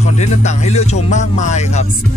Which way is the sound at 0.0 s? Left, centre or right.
Centre.